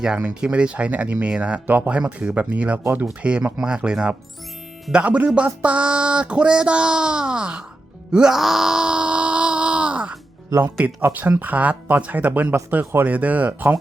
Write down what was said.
อย่างหนึ่งที่ไม่ได้ใช้ในอนิเมะนะฮะแต่ว่าพอให้มาถือแบบนี้แล้วก็ดูเท่มากๆเลยนะครับ ดับเบิลบัสตาโคเรดา ลองติด option part ตอนใช้ Double Buster โคเรเดอร์พร้อม